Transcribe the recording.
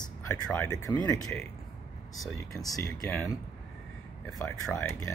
I try to communicate. So you can see again, if I try again.